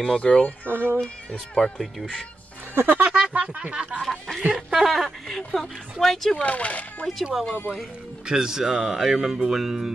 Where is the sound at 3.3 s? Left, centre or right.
Right.